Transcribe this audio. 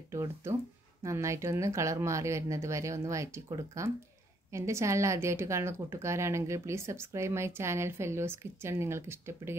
ഇട്ട് കൊടുത്തു. നന്നായിട്ടൊന്ന് കളർ മാറി വരുന്നത് വരെ ഒന്ന് വഴറ്റി കൊടുക്കാം. എന്റെ ചാനൽ ആദ്യമായിട്ട് കാണുന്ന കൂട്ടുകാരാണെങ്കിൽ please subscribe my channel Fellows Kitchen. നിങ്ങൾക്ക് ഇഷ്ടപ്പെടുക.